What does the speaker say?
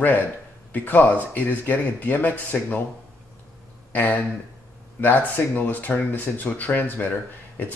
Red because it is getting a DMX signal, and that signal is turning this into a transmitter. It's